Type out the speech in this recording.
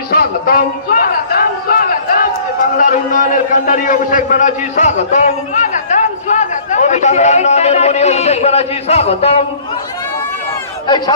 স্বাগতম। স্বাগতম, স্বাগতম। বাংলার উন্নয়নের কান্ডারি অভিষেক ব্যানার্জি স্বাগতম। স্বাগতম, স্বাগতম। বাংলার উন্নয়নের মণি অভিষেক ব্যানার্জি স্বাগতম। এই।